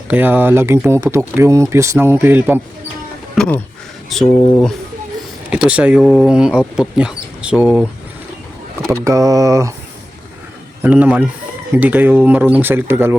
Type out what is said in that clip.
Kaya laging pumuputok yung fuse ng fuel pump. So ito siya yung output niya. So kapag ano naman, hindi kayo marunong sa electrical,